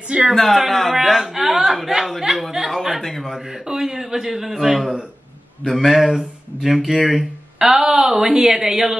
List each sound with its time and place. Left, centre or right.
0.3 s a man's voice: centre
2.5 s chuckle: centre
3.0 s speech: centre
3.6 s a man's voice: centre